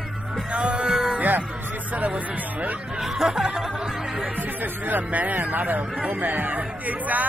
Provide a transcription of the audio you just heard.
No. Yeah, she said I wasn't straight. She said she's a man, not a woman. Exactly.